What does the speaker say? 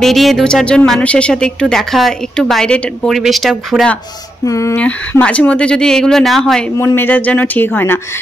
বেরিয়ে দু চারজন মানুষের সাথে একটু দেখা, একটু বাইরের পরিবেশটা ঘোরা, মাঝে মধ্যে যদি এগুলো না হয় মন মেজাজ যেন ঠিক হয় না।